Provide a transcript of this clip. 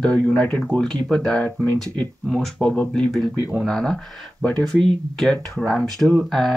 The United goalkeeper, that means it most probably will be Onana. But if we get Ramsdell